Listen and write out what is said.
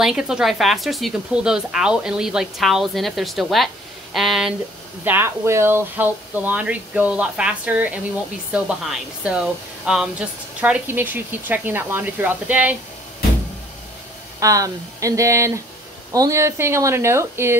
Blankets will dry faster, so you can pull those out and leave like towels in if they're still wet, and that will help the laundry go a lot faster and we won't be so behind. So just try to make sure you keep checking that laundry throughout the day. And then only other thing I want to note is